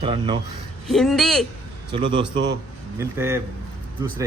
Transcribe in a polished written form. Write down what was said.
मित्रांनो. हिंदी. चलो दोस्तों, मिलते हैं दूसरे.